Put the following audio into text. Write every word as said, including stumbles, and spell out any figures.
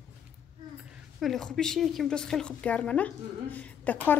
ولی خوبیش اینه که امروز خیلی خوب گرمه، نه؟ در کار.